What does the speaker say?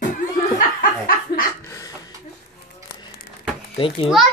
Thank you.